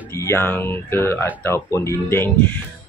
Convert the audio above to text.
Tiang ke ataupun dinding.